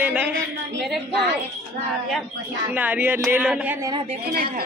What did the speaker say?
लेना है? मेरे को नारियल। नारियल ले लो ना। नारियल लेना, देखो ना इधर।